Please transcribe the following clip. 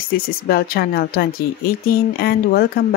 This is Bell Channel 2018 and welcome.